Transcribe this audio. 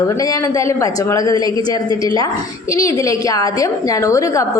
അതുകൊണ്ട് ഞാൻ എന്തായാലും പച്ചമുളക് ഇതിലേക്ക് ചേർത്തിട്ടില്ല. ഇനി ഇതിലേക്ക് ആദ്യം ഞാൻ 1 കപ്പ്